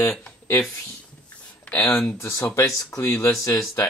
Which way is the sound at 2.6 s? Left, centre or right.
Left.